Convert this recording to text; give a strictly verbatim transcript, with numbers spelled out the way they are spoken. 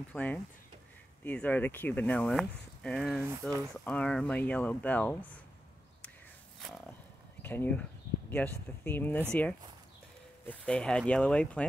Plant. These are the Cubanellas, and those are my yellow bells. Uh, can you guess the theme this year? If they had yellow eggplant.